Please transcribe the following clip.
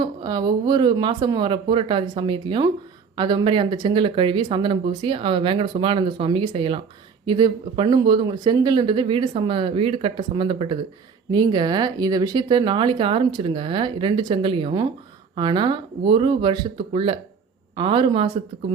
ஒவ்வொரு மாதமும் வர பூரட்டாதி சமயத்துலேயும் அதை மாதிரி அந்த செங்கலை கழுவி சந்தனம் பூசி வேங்கட சுபானந்த சுவாமிக்கு செய்யலாம். இது பண்ணும்போது உங்களுக்கு செங்கல்ன்றது வீடு கட்ட சம்மந்தப்பட்டது. நீங்கள் இந்த விஷயத்தை நாளைக்கு ஆரம்பிச்சிருங்க 2 செங்கலையும். ஆனால் ஒரு வருஷத்துக்குள்ளே 6 மாதத்துக்கு.